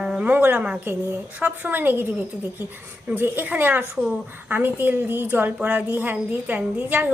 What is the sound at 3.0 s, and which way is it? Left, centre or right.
A woman's voice, right.